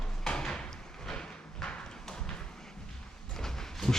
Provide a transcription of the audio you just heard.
Už